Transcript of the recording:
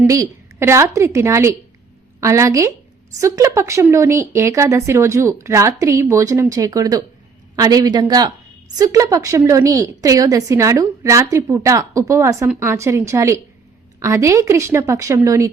ఉండి రాత్రి తినాలి. అలాగే శుక్లపక్షంలోని ఏకాదశి రోజు రాత్రి భోజనం చేయకూడదు. అదేవిధంగా శుక్లపక్షంలోని త్రయోదశి నాడు రాత్రిపూట ఉపవాసం ఆచరించాలి. అదే కృష్ణపక్షంలోని